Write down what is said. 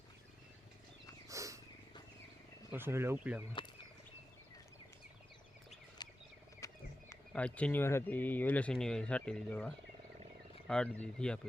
પછી એટલે ઉપલામાં આજ શનિવાર હતી, ઓલે શનિવારે છાંટી દીધો. આ 8 દી થયા.